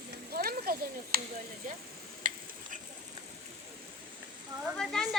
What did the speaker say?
Para mı kazanıyorsunuz öylece? Baba sen de.